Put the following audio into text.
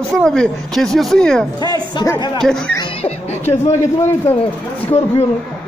Yapsana bir. Kesiyorsun ya. Kes sana kadar. Kesme hareketi var ya bir tane. Scorpion'un.